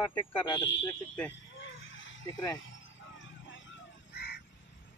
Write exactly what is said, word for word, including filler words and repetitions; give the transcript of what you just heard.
Take कर रहा है दोस्तों, देख सकते हैं, देख रहे हैं।